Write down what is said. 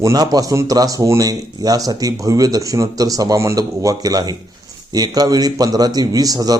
उन्हापासून त्रास होऊ नये यासाठी भव्य दक्षिणोत्तर सभामंडप उभा केला आहे. एका वेळी 15 ते 20 हजार.